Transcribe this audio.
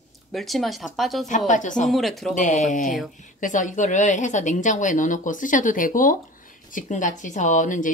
멸치 맛이 다 빠져서 국물에 들어간 것 같아요. 그래서 이거를 해서 냉장고에 넣어놓고 쓰셔도 되고, 지금같이 저는 이제.